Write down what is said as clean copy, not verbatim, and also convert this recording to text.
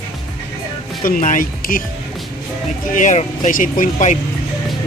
Ito Nike. Nike Air, size 8.5.